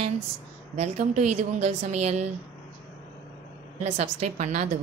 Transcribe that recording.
Friends, welcome to இது உங்கள் சமையல். சப்ஸ்கிரைப் பண்ணாத.